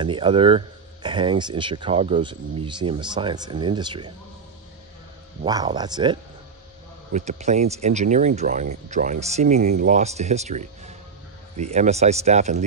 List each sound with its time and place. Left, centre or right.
0.0 s speech: centre
5.4 s speech: centre